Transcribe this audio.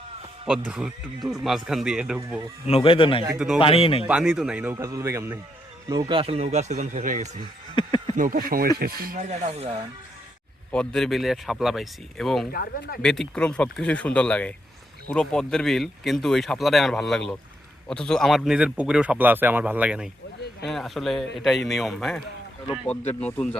পদ্ম দূর মাঝখান দিয়ে ঢুকবো, নৌকাই তো নাই, কিন্তু পানি নাই, পানি তো নাই, নৌকা চলবে কেমনে? নৌকা আসলে নৌকার সিজন শেষ হয়ে গেছে, নৌকার সময় শেষ। পদ্মের বিলে শাপলা পাইছি এবং ব্যতিক্রম সবকিছুই সুন্দর লাগে, পুরো পদ্মের বিল, কিন্তু এই শাপলাটাই আমার ভালো লাগলো। অথচ আমার নিজের পুকুরেও শাপলা আছে, আমার ভালো লাগে নাই। হ্যাঁ, আসলে এটাই নিয়ম। হ্যাঁ, হলো পদ্মের নতুন।